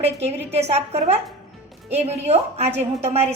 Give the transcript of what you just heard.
કેવી રીતે સાફ કરવા એ વિડીયો આજે હું તમારી